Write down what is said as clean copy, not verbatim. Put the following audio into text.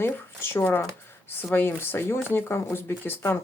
Вчора своїм союзникам Узбекистан.